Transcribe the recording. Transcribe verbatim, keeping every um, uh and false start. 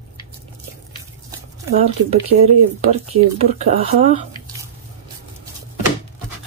Halkii bakeeri iyo barkii burka ahaa.